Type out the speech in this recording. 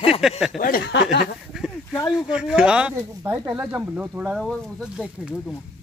क्या यूं कर रहे हो? हाँ? भाई पहले जंप लो थोड़ा सा, वो उसे देखेगो तुम।